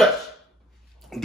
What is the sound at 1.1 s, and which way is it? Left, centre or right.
Speech, centre.